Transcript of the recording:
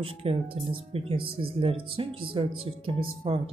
Hoş geldiniz. Bugün sizler için güzel çiftimiz Fahri.